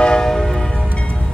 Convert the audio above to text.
(no speech)